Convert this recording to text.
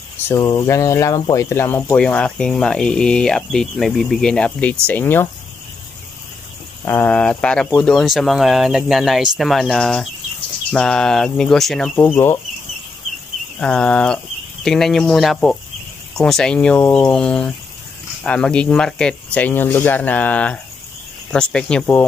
So, ganoon na lamang po. Ito lamang po yung aking mai-update, may bibigay na update sa inyo. At para po doon sa mga nagnanais naman na magnegosyo ng pugo, tingnan nyo muna po kung sa inyong magiging market, sa inyong lugar na prospect nyo po.